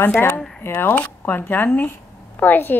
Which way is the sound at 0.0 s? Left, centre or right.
Left.